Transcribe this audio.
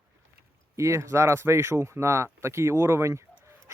І зараз вийшов на такий уровень.